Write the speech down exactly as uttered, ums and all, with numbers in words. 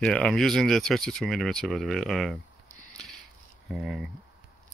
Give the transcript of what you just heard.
Yeah, I'm using the thirty-two millimeter, by the way. Uh, um,